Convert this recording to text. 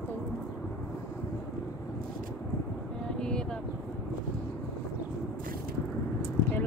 Kaya hirap.